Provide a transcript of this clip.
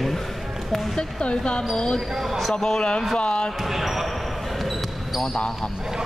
黃色隊犯滿。 10號兩犯。咁我打冚。